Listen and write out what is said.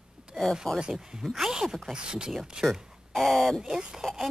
Fall asleep. I have a question to you. Sure. Is there